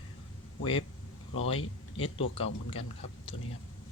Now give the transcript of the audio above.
เวฟ100S ตัวเก่าเหมือนกันครับตัวนี้ครับ